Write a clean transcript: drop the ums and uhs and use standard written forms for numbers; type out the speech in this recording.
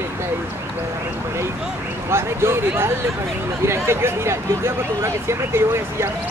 La recuperé y Hay que gritarle para que Mira, es que yo estoy acostumbrado a que siempre que yo voy así ya.